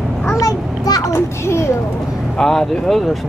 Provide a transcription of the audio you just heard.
I like that one too. I do. Those are some